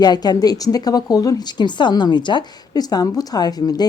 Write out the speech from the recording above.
Yerken de içinde kabak olduğunu hiç kimse anlamayacak. Lütfen bu tarifimi de.